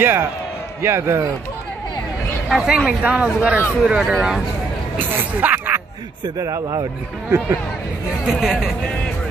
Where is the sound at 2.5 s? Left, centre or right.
Centre.